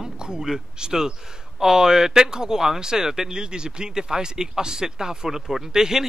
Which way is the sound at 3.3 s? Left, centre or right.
Right.